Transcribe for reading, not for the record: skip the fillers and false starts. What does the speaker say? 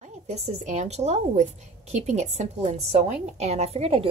Hi, this is Angela with Keeping It Simple in Sewing, and I figured I'd do